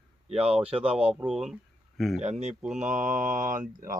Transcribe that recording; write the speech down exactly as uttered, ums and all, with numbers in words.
या औषधा वापरून हं. यांनी पूर्ण.